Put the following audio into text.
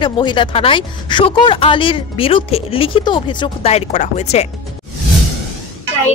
মহিলা থানায় শকর আলীর বিরুদ্ধে লিখিত অভিযোগ দায়ের করা হয়েছে।